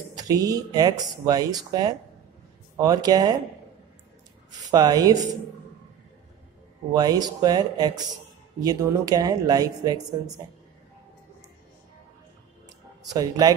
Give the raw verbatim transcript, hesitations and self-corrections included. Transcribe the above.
Three x Y square और क्या है five Y square x, ये दोनों क्या है लाइक फ्रैक्शंस हैं, सॉरी लाइक।